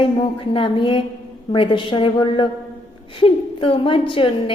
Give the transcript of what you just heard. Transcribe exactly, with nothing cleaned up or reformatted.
মুখ নামিয়ে মৃদুস্বরে বলল, তোমার জন্যে।